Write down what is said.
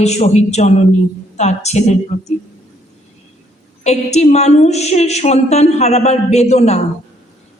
শহীদ জননী তার ছেলের প্রতি। একটি মানুষের সন্তান হারাবার বেদনা।